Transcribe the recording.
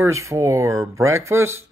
For breakfast.